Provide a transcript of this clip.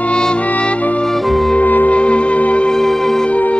(no speech)